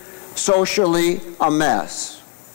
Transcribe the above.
Socially a mess.